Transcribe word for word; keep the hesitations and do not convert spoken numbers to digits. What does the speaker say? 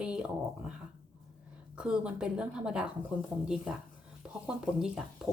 ออกนะคะ คือมันเป็นเรื่องธรรมดาของคนผมหยิกอะเพราะคนผมหยิกอะผม